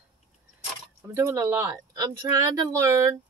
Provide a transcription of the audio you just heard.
I'm doing a lot. I'm trying to learn.